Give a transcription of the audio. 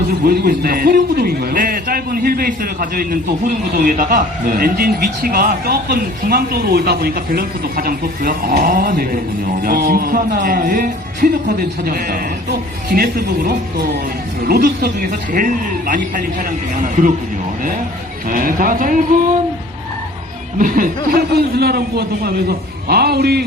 보여주고 있습니다. 네. 후륜구동인가요? 네, 짧은 휠베이스를 가지고 있는 또 후륜구동에다가 엔진 위치가 조금 중앙 쪽으로 오다 보니까 밸런스도 가장 좋고요. 아, 네, 그렇군요. 자, 짐카나에 최적화된 차량이다. 네, 또 기네스북으로 또 로드스터 중에서 제일 많이 팔린 차량 중에 하나예요. 그렇군요. 네. 네, 자, 짧은 슬라럼 구간 통과하면서, 아, 우리.